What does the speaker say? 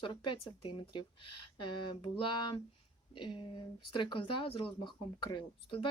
45 см. Була стрекоза з розмахом крил.